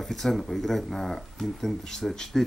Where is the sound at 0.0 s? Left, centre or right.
Centre.